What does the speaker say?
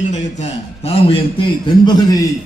நிலையத்தை தரம் உயர்த்தி தென்பகுதி.